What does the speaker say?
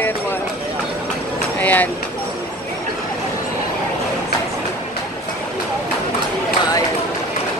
Ayan. Ayan.